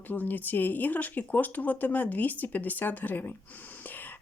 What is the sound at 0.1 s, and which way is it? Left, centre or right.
Speech, left.